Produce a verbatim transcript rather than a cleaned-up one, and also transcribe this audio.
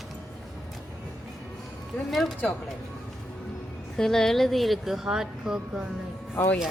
இது milk chocolate. கீழே எழுதி இருக்கு ஹாட் கோகோ. ஓ.